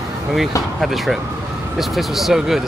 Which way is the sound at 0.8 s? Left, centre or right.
Centre.